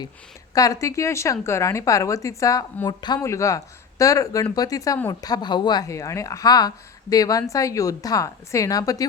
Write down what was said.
कार्तिकेय शंकर आणि पार्वतीचा मोठा मुलगा तर गणपतीचा मोठा भाऊ आहे आणि हा देवांचा योद्धा सेनापती.